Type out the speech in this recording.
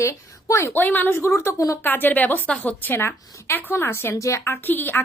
কই ওই মানুষগুলোর তো কোনো কাজের ব্যবস্থা হচ্ছে না। এখন আসেন যে আখি।